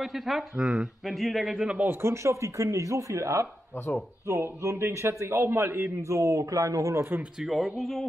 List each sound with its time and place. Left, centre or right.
0.0 s speech: centre
1.9 s a man's voice: right
7.3 s speech: centre